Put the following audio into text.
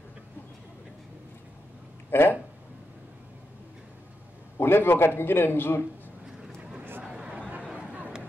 Eh? Ulevi wakati mwingine ni mzuri.